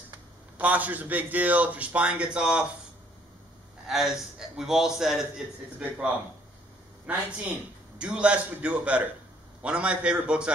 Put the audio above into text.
Posture's a big deal. If your spine gets off, as we've all said, it's a big problem. 19, do less but do it better. One of my favorite books.